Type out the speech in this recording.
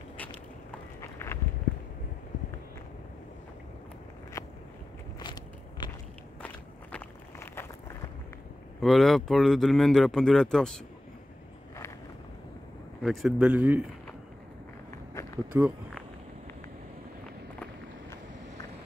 Voilà pour le dolmen de la Pointe de la Torche, avec cette belle vue autour.